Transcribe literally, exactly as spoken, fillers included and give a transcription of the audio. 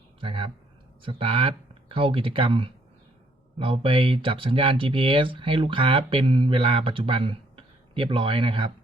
นะครับ สตาร์ทเข้ากิจกรรม เราไปจับสัญญาณ จี พี เอส ให้ลูกค้าเป็นเวลาปัจจุบันเรียบร้อยนะครับ